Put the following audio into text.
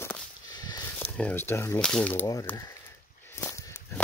Yeah, I was down looking in the water, and